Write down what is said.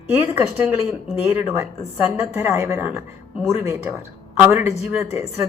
ഏത് കഷ്ടങ്ങളെയും നേരിടുവാൻ സന്നദ്ധരായവരാണ് മുറിവേറ്റവർ. അവരുടെ ജീവിതത്തെ.